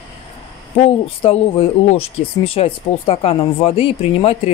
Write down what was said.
Пол столовой ложки смешать с полстаканом воды и принимать 3